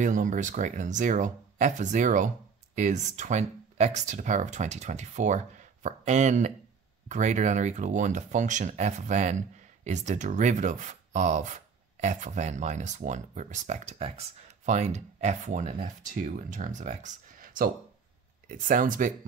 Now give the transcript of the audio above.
Real numbers greater than 0. F of 0 is x to the power of 2024. For n greater than or equal to 1, the function f of n is the derivative of f of n minus 1 with respect to x. Find f1 and f2 in terms of x. So it sounds a bit